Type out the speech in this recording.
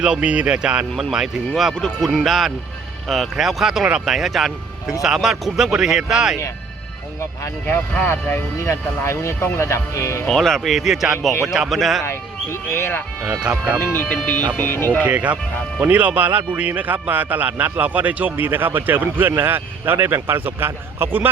เรามีเนี่ยอาจารย์มันหมายถึงว่าพุทธคุณด้านแคล้วคลาดต้องระดับไหนฮะอาจารย์ ถึงสามารถคุมทั้งอุบัติเหตุได้ เนี่ยคงกระพันแคล้วคลาดอะไรพวกนี้อันตรายพวกนี้ต้องระดับ A อ๋อระดับ A ที่อาจารย์บอกประจำนะฮะ คือ A ล่ะ ครับครับ แต่ไม่มีเป็น B ครับผม B นี่ โอเคครับ ครับ วันนี้เรามาราชบุรีนะครับ มาตลาดนัดเราก็ได้โชคดีนะครับมาเจอเพื่อนๆนะฮะแล้วได้แบ่งปันประสบการณ์ขอบคุณมาก.